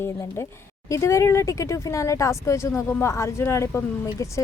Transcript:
ചെയ്യുന്നുണ്ട്. ഇതുവരെയുള്ള ticket to finale task വെച്ച് നോക്കുമ്പോൾ അർജുനാണ് ഇപ്പം മികച്ച.